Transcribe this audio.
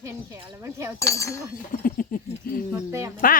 เห็นแขวแล้วมันแขวเจ๋ง มาแต้ม ป้า